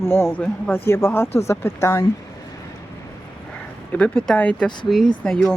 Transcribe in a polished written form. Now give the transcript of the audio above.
Мови, у вас є багато запитань. І ви питаєте своїх знайомих.